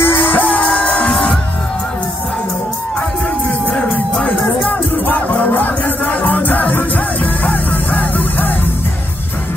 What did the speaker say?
I think it's very vital to walk around and not on time.